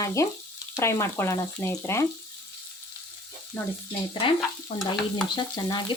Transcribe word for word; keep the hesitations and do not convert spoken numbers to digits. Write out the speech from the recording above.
ಹಾಗೆ ಫ್ರೈ ಮಾಡ್ಕೊಳ್ಳೋಣ ಸ್ನೇಹಿತರೆ. ನೋಡಿ ಸ್ನೇಹಿತರೆ, ಒಂದು ಐದು ನಿಮಿಷ ಚೆನ್ನಾಗಿ.